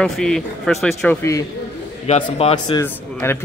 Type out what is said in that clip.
Trophy, first place trophy. You got some boxes and a